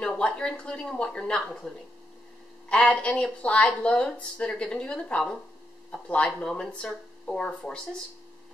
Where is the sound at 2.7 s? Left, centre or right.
Centre.